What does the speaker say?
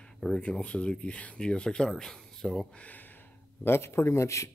Original Suzuki GSXRs. So that's pretty much